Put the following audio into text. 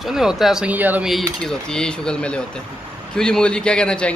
चलो होता है संगी यारों में यही चीज़ होती है, यही शुगल मेले होते हैं। क्यों जी मुगल जी, क्या कहना चाहेंगे?